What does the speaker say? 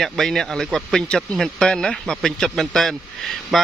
នាក់3នាក់ឥឡូវគាត់ពេញចិត្តមែនតើណាបាទពេញចិត្តមែនតើបាទ។